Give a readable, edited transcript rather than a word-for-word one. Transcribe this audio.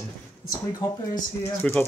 The squig hopper is here. Squig hopper.